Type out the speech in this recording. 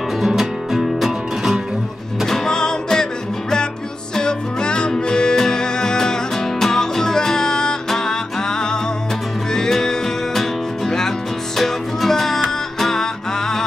Come on, baby, wrap yourself around me. All around me. Wrap yourself around.